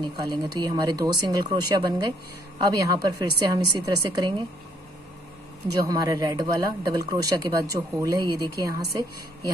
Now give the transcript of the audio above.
निकालेंगे। तो ये हमारे 2 सिंगल क्रोशिया बन गए। अब यहाँ पर फिर से हम इसी तरह से करेंगे, जो हमारा रेड वाला डबल क्रोशिया के बाद जो होल है ये देखिए यहाँ से।